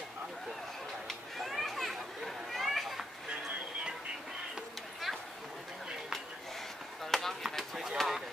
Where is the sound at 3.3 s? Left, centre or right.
Centre.